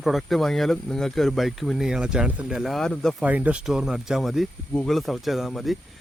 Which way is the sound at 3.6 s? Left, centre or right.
Centre.